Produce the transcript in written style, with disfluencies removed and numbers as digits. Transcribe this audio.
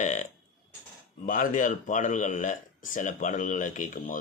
பாரதியார் பாடல்களில் சில பாடல்களை கேட்கும்போது.